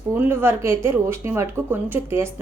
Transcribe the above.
స్పూన్ల వరకు అయితే రోష్ని మటుకు కొంచెం తీస్తున్నాను.